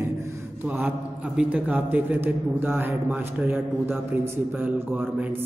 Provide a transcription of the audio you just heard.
तो आप अभी तक आप देख रहे थे to the headmaster या to the principal government.